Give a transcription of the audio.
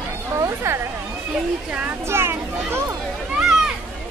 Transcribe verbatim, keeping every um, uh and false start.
बहुत सारा है। तीन चार।